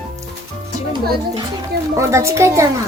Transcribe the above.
지금 먹어도 돼. 어, 나 치카 했잖아.